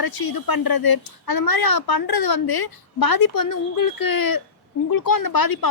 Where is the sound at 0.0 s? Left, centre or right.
Left.